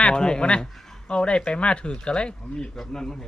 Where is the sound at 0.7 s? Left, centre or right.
Centre.